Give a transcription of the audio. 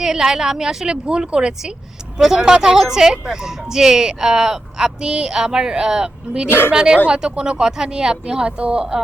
লায়লা, আমি আসলে ভুল করেছি। প্রথম কথা হচ্ছে যে আপনি আমার বিডি ইমরানের হয়তো কোনো কথা নিয়ে আপনি হয়তো